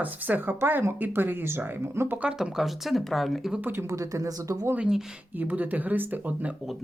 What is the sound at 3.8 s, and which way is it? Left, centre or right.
Speech, right.